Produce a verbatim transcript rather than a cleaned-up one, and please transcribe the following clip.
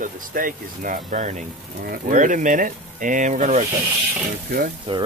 So the steak is not burning. All right, we're at a minute, and we're gonna rotate. Okay. So.